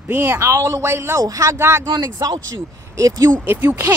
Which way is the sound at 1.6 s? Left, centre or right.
Right.